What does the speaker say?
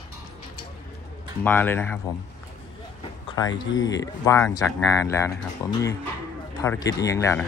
มาเลยนะครับผม ใครที่ว่างจากงานแล้วนะครับผมมีภารกิจอีกอย่างแล้วนะ